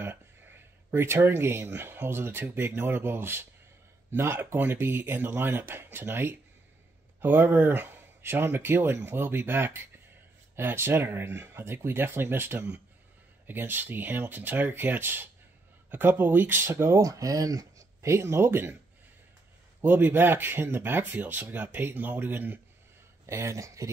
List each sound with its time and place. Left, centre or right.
0.0 s speech: right
16.7 s speech: right
19.8 s speech: right
23.2 s speech: right